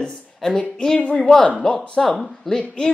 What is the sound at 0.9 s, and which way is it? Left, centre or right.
Speech, left.